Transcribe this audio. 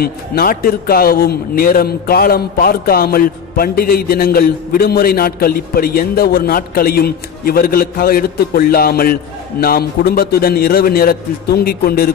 நாட்டிற்காகவும் நேரம் காலம் பார்க்காமல் பண்டிகை தினங்கள், விடுமுறை நாட்கள், இப்படி எந்த ஒரு நாட்களையும் இவர்களுக்காக எடுத்துக்கொள்ளாமல் நாம் குடும்பத்துடன் இரவு நேரத்தில் தூங்கிக் கொண்டிருக்கும்.